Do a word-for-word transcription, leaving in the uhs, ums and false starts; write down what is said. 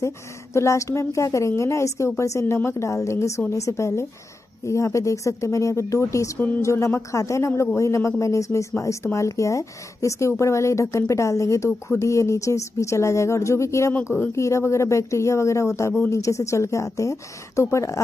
तो लास्ट में हम क्या करेंगे ना, इसके ऊपर से नमक डाल देंगे सोने से पहले। यहाँ पे देख सकते हैं मैंने यहाँ पे दो टीस्पून जो नमक खाते हैं ना हम लोग, वही नमक मैंने इसमें इस्तेमाल किया है। इसके ऊपर वाले ढक्कन पे डाल देंगे तो खुद ही ये नीचे भी चला जाएगा और जो भी कीड़ा कीड़ा वगैरह बैक्टीरिया वगैरह होता है वो नीचे से चल के आते हैं तो ऊपर।